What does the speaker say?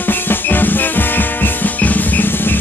(no speech)